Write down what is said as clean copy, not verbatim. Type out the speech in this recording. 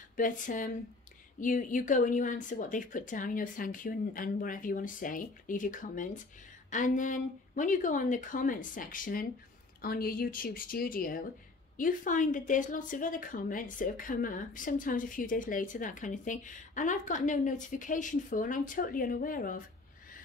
But you go and you answer what they've put down, you know, thank you and whatever you want to say, leave your comment. And then when you go on the comment section on your YouTube studio, you find that there's lots of other comments that have come up, sometimes a few days later, that kind of thing, and I've got no notification for, and I'm totally unaware of.